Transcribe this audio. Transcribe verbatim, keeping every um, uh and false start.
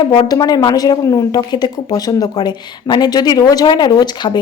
বর্ধমানের মানুষ এরকম নুন টক খেতে খুব পছন্দ করে, মানে যদি রোজ হয় না রোজ খাবে।